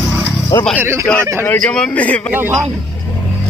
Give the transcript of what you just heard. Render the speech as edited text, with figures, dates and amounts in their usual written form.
अरे भाई मम्मी।